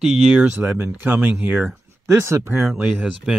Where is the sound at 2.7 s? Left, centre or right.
Right.